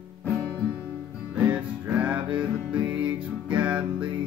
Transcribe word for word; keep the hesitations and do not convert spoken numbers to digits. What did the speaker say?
Let's drive to the beach, we got